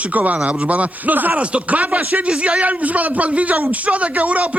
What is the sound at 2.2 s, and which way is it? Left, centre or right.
A man's voice, right.